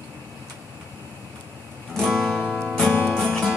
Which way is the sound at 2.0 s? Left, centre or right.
Centre.